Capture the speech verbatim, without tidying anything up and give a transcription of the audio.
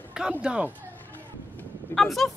Calm down. I'm so.